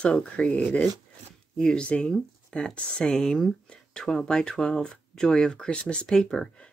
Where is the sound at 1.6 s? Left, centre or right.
Centre.